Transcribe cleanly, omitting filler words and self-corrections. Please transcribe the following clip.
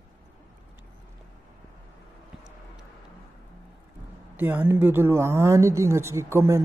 ཏེ་ཨ་ནི་འབདཝ་ད་ལུ་ཨ་ནི་འདི་ང་བཅས་ཀྱི་ཀོ་མེནཊ་